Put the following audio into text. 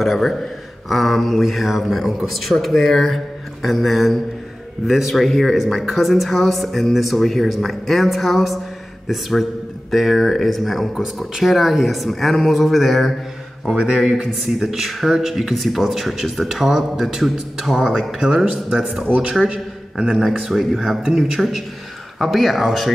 Whatever. We have my uncle's truck there, and then this right here is my cousin's house, and this over here is my aunt's house. This right there is my uncle's cochera. He has some animals over there. Over there you can see the church. You can see both churches. The two tall like pillars, that's the old church, and then next to it you have the new church. But yeah, I'll show you.